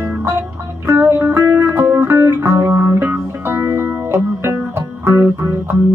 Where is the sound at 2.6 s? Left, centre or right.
Right.